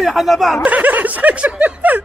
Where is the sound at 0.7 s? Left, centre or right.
Right.